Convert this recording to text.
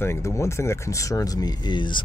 The one thing that concerns me is